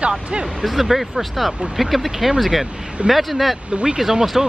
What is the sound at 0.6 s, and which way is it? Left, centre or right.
Speech, centre.